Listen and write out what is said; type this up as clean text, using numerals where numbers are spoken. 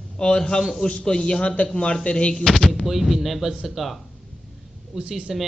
और हम उसको यहाँ तक मारते रहे कि उसमें कोई भी न बच सका। उसी समय।